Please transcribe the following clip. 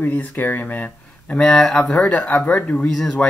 Really scary, man. I mean, I've heard the reasons why.